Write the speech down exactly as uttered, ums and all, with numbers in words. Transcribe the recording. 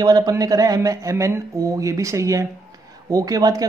बाद अपन ने करा M M N O, ये भी सही है। ओ के बाद क्या?